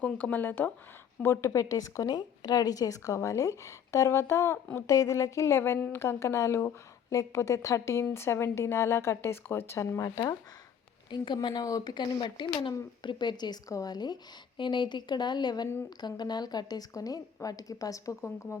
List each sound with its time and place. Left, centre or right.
0.0 s speech: left
1.2 s a woman's voice: left
2.1 s a woman's voice: left
4.9 s a woman's voice: left
8.1 s speech: left
10.0 s a woman's voice: left
11.1 s speech: left
13.7 s a woman's voice: left
13.9 s a woman's voice: left